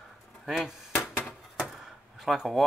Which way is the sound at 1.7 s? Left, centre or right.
Centre.